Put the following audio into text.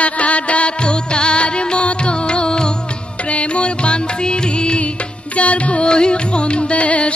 হাডা তোতার মতো প্রেমর বানসিরি যার গই কন্দে।